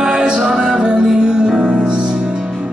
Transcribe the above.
Eyes on avenues.